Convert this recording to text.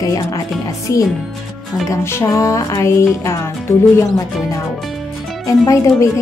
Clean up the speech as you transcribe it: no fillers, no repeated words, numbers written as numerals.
Ang ating asin hanggang siya ay tuluyang matunaw. And by the way,